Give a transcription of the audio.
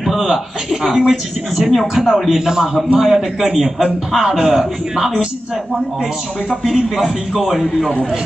啊，因为姐姐以前没有看到脸的嘛，很怕要得跟你，很怕的，哪里有现在？哇，你别想要甲比恁爸较低过的，你比我无。